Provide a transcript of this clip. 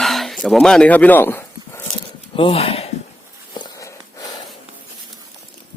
ก็ประมาณนี้ครับพี่น้อง โอ้ย